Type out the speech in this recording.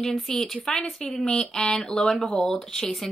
Agency to find his fated mate, and lo and behold, Chasen